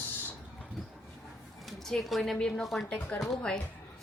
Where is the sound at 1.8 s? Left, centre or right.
Centre.